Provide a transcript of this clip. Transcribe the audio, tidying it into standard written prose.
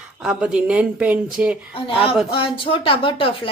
આ બધી નેન પેન છે. અને આ છોટા બટરફ્લાય.